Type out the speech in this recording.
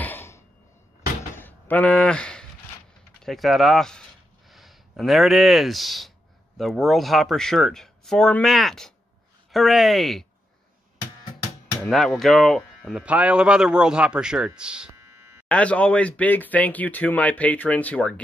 Gonna take that off. And there it is. The Worldhopper shirt for Matt. Hooray! And that will go on the pile of other Worldhopper shirts. As always, big thank you to my patrons who are